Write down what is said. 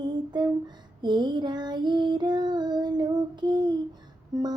ఏరా ఏరా లోకి.